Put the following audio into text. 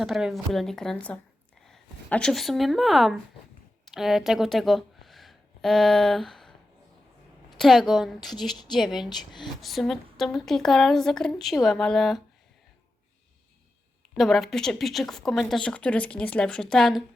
Prawie w ogóle nie kręcę. A czy w sumie mam tego 39. W sumie tam kilka razy zakręciłem, ale. Dobra, piszcie w komentarzach, który skin jest lepszy. Ten.